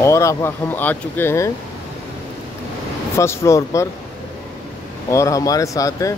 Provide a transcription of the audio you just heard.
और अब हम आ चुके हैं फर्स्ट फ्लोर पर और हमारे साथ हैं।